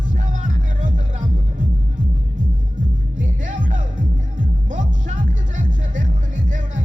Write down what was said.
చేసేవాడనే రోజులు రాబోతున్నాయి. నీ దేవుడు మోక్షానికి చేర్చే దేవుడు నీ దేవుడు.